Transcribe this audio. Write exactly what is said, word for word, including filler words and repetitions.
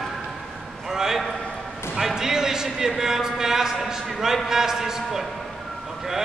All right? Ideally, it should be a bounce pass and it should be right past his foot. Okay?